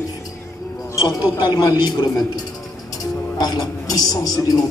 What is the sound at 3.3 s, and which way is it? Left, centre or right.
Speech, left.